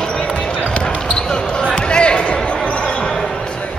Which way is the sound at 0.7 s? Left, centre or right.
Left.